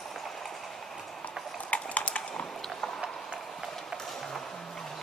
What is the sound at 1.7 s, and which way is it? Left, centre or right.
Clip-clop, left.